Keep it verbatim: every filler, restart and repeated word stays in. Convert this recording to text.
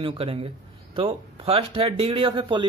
करेंगे। तो फर्स्ट है degree of A.